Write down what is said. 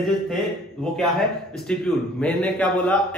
थे वो क्या है? स्टिप्यूल। मैंने क्या बोला?